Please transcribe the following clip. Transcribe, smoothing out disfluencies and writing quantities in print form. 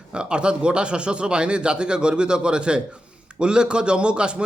অর্থাৎ গোটা সশস্ত্র বাহিনী জাতিকে গর্বিত করেছে। উল্লেখ্য, জম্মু কাশ্মীর।